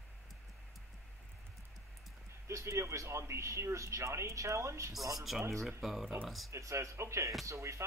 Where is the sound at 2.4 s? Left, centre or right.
Right.